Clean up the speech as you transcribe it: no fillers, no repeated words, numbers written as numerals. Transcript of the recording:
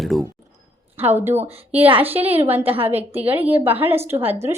2. ಹೌದು, ಈ ರಾಶಿಯಲ್ಲಿ ಇರುವಂತಹ ವ್ಯಕ್ತಿಗಳಿಗೆ ಬಹಳಷ್ಟು ಅದೃಷ್ಟ.